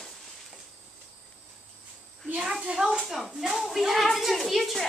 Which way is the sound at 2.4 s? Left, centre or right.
Centre.